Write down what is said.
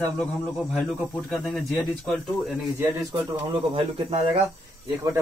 अब लोग हम लोग को वैल्यू को पुट कर देंगे z equal to, यानी कि z equal to हम लोग को वैल्यू कितना आ जाएगा 1 बटे।